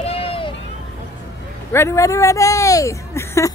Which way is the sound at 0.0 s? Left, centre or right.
Left.